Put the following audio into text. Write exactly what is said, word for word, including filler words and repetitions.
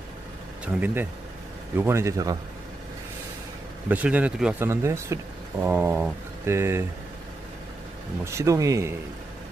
장비인데, 요번에 이제 제가 며칠 전에 들여왔었는데 수, 어 그때 뭐 시동이.